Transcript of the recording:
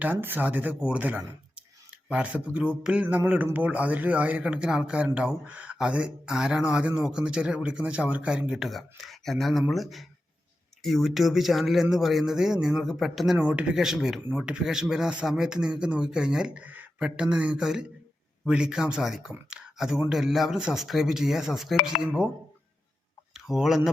കിട്ടാൻ സാധ്യത കൂടുതലാണ്. വാട്സപ്പ് ഗ്രൂപ്പിൽ നമ്മൾ ഇടുമ്പോൾ അതിൽ ആയിരക്കണക്കിന് ആൾക്കാരുണ്ടാവും. അത് ആരാണോ ആദ്യം നോക്കുന്ന വെച്ചാൽ, വിളിക്കുന്ന വെച്ചാൽ അവർക്കായിരിക്കും കിട്ടുക. എന്നാൽ നമ്മൾ യൂട്യൂബ് ചാനൽ എന്ന് പറയുന്നത് നിങ്ങൾക്ക് പെട്ടെന്ന് നോട്ടിഫിക്കേഷൻ വരും. നോട്ടിഫിക്കേഷൻ വരുന്ന സമയത്ത് നിങ്ങൾക്ക് നോക്കിക്കഴിഞ്ഞാൽ പെട്ടെന്ന് നിങ്ങൾക്കതിൽ വിളിക്കാൻ സാധിക്കും. അതുകൊണ്ട് എല്ലാവരും സബ്സ്ക്രൈബ് ചെയ്യുക. സബ്സ്ക്രൈബ് ചെയ്യുമ്പോൾ ഓൾ എന്ന